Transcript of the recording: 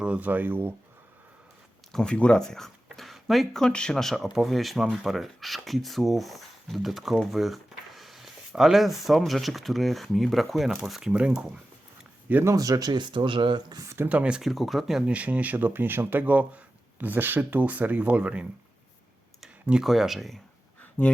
Rodzaju konfiguracjach. No i kończy się nasza opowieść. Mamy parę szkiców dodatkowych, ale są rzeczy, których mi brakuje na polskim rynku. Jedną z rzeczy jest to, że w tym tomie jest kilkukrotnie odniesienie się do 50. zeszytu serii Wolverine. Nie kojarzę jej. Nie.